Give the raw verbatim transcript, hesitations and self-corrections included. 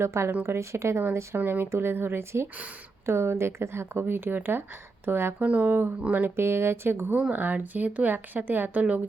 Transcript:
পালন করে সেটাই তোমাদের সামনে আমি তুলে ধরেছি। তো দেখতে থাকো ভিডিওটা। তো এখন ও মানে পেয়ে গেছে ঘুম, আর যেহেতু একসাথে এত লোক।